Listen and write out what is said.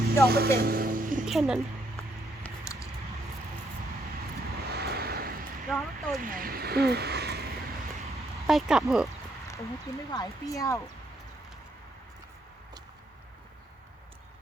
ดองไม่เป็น กินแค่นั้น ดองมันโตไง อืม ไปกลับเหอะ โอ้ยกินไม่ไหวเปรี้ยว